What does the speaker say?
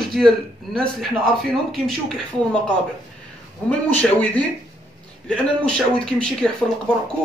ديال الناس اللي حنا عارفينهم كيمشيو كيحفروا المقابر، هما المشعوذين، لأن المشعوذ كيمشي كيحفر القبر.